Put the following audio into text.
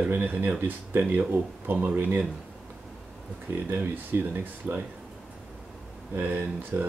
Hernia of this 10-year-old Pomeranian. Okay, then we see the next slide. And